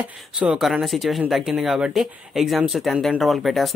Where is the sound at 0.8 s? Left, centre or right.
Centre.